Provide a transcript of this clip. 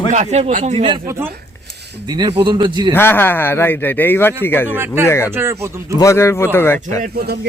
দিনের প্রথম, দিনের প্রথমটা জিরে। হ্যাঁ হ্যাঁ হ্যাঁ, রাইট রাইট, এইবার ঠিক আছে, বুঝে গেল। বছরের প্রথম, বছরের প্রথম একটা।